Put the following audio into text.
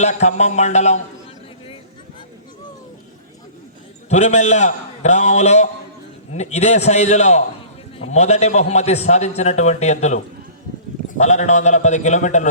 ఖమ్మం మండలం తురిమెల్ల గ్రామంలో ఇదే సైజులో మొదటి బహుమతి సాధించినటువంటి ఎద్దులు మళ్ళా 210 కిలోమీటర్లు.